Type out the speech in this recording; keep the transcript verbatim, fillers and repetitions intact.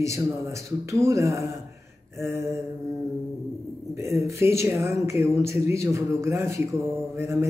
Visionò la struttura, ehm, fece anche un servizio fotografico veramente.